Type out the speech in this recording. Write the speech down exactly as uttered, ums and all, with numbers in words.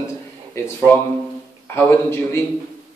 It's from Howard and Julie.